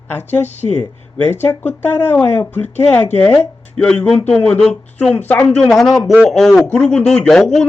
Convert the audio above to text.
아저씨, 왜 자꾸 따라와요, 불쾌하게? 야, 이건 또 뭐, 너 좀 쌈 좀 하나? 뭐, 그리고 너 여고.